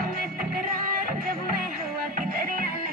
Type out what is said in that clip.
मैं तकरार जब मैं हवा की दरिया।